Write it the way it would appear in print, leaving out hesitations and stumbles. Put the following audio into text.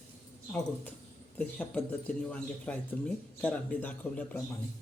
आहोत. तर ह्या पद्धतीने वांगे फ्राय तुम्ही करा मी दाखवल्याप्रमाणे.